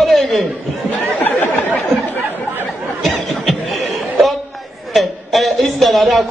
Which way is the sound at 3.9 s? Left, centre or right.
Centre.